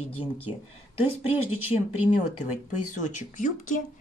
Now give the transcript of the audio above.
Серединки. То есть прежде чем приметывать поясочек к юбке,